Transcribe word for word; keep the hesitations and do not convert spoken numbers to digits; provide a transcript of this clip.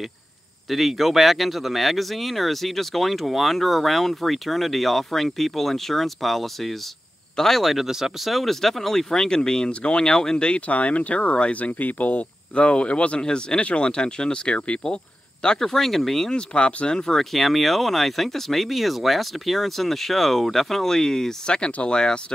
Did he go back into the magazine, or is he just going to wander around for eternity offering people insurance policies? The highlight of this episode is definitely Frankenbeans going out in daytime and terrorizing people, though it wasn't his initial intention to scare people. Doctor Frankenbeans pops in for a cameo, and I think this may be his last appearance in the show, definitely second to last.